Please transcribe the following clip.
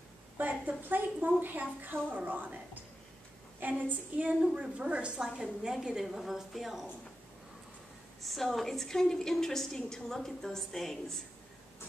But the plate won't have color on it. And it's in reverse like a negative of a film. So it's kind of interesting to look at those things.